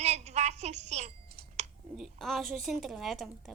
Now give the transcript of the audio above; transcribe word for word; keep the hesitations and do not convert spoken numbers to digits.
двісті сімдесят сім. А, що з інтернетом?